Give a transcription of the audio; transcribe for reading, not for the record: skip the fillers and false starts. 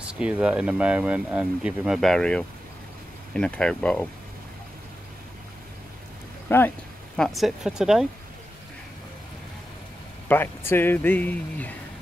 Rescue that in a moment and give him a burial in a Coke bottle. Right, that's it for today. Back to the